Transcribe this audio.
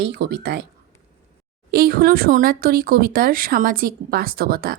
এই কবিতায়। এই হলো সোনার তরী কবিতার সামাজিক বাস্তবতা।